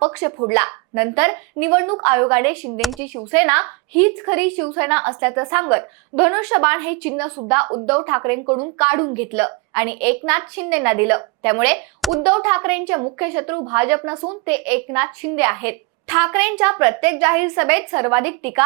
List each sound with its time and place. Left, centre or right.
0.0 s a woman's voice: right
8.8 s a woman's voice: right
13.7 s a woman's voice: right
14.4 s a woman's voice: centre